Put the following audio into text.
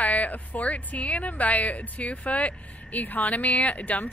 Our 14 by 2 foot economy dump.